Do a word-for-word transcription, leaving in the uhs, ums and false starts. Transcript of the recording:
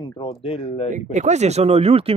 Del, e, e questi sono gli ultimi.